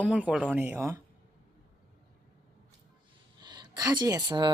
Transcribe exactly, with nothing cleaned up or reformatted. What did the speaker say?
물고 올라오네요. 가지에서.